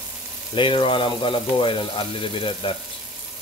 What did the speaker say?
Later on, I'm gonna go ahead and add a little bit of that.